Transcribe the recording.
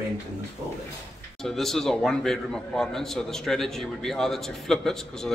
Rent in this building. So this is a one-bedroom apartment, so the strategy would be either to flip it because of the